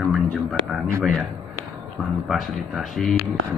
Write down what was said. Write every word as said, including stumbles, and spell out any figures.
Menjembatani, Pak ya, memfasilitasi.